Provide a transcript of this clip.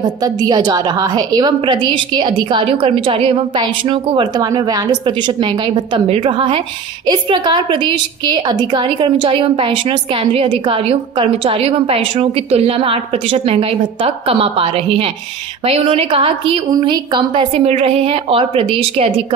भत्ता दिया जा रहा है एवं प्रदेश के अधिकारियों, कर्मचारियों एवं पेंशनरों को वर्तमान में 42% महंगाई भत्ता मिल रहा है। इस प्रकार प्रदेश के अधिकारी, कर्मचारी एवं पेंशनर्स केंद्रीय अधिकारियों, कर्मचारियों एवं पेंशनरों की तुलना में 8% महंगाई भत्ता कमा पा रहे हैं। वहीं उन्होंने कहा कि उन्हें कम पैसे मिल रहे हैं और प्रदेश के अधिकारी।